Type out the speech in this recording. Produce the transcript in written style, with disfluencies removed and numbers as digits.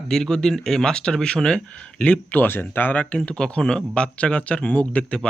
দীর্ঘদিন এই মাস্টারবেশনে লিপ্ত আছেন তারা কিন্তু কখনো বাচ্চা কাচ্চার মুখ দেখতে পারে।